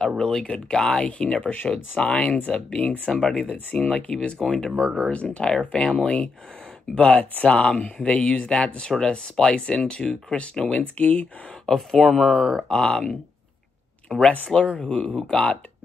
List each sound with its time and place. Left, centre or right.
0.2 s speech: centre; by 3.1 s left
3.1 s speech: centre
5.1 s speech: left
10.8 s speech: left
11.6 s speech: centre
12.0 s speech: centre
12.6 s speech: centre